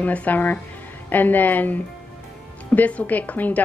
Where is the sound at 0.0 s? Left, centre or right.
Left.